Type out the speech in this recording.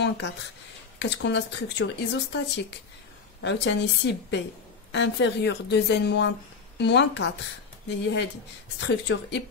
4 كتكون la structure isostatique. عاوتاني si B inférieur 2 n moins 4 اللي هي هادي structure.